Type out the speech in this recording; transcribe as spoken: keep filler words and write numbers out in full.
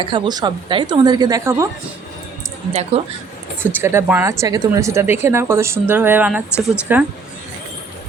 দেখাবো, সবটাই তোমাদেরকে দেখাবো। দেখো ফুচকাটা বানাচ্ছে, আগে তোমরা সেটা দেখে নাও কত সুন্দরভাবে বানাচ্ছে ফুচকা।